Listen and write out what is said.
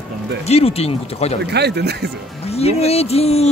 なんで。ギルティングって書いてある。書いてないですよ。ギルティン。